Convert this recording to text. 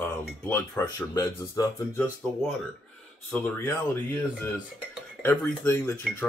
blood pressure meds and stuff, and just the water. So the reality is everything that you're trying